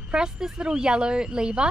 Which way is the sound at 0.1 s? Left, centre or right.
Centre.